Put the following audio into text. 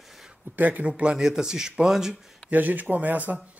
O Tecnoplaneta se expande e a gente começa